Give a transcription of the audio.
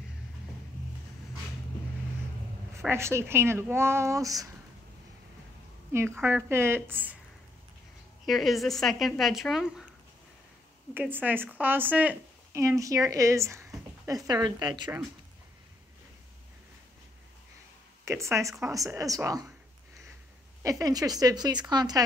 Freshly painted walls, new carpets. Here is the second bedroom, good sized closet, and here is the third bedroom. Good sized closet as well. If interested, please contact